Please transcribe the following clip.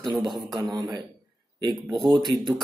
अनुभव का नाम है, एक बहुत ही दुख।